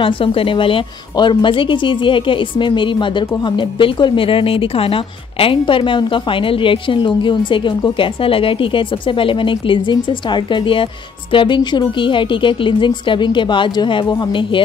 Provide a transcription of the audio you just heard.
Transform करने वाले हैं। और मज़े की चीज़ ये है कि इसमें मेरी मदर को हमने बिल्कुल मिरर नहीं दिखाना। एंड पर मैं उनका फाइनल रिएक्शन लूँगी उनसे कि उनको कैसा लगा है, ठीक है। सबसे पहले मैंने क्लिनजिंग से स्टार्ट कर दिया, स्क्रबिंग शुरू की है, ठीक है। क्लिनजिंग स्क्रबिंग के बाद जो है वो हमने हेयर